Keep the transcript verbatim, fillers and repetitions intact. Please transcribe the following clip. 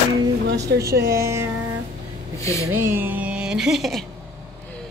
Master Chef. Ito na rin.